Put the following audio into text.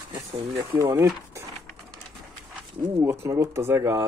Azt mondja, ki van itt. Ú, ott meg ott az egál.